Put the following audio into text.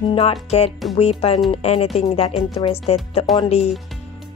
Not get weapon, anything that interested. The only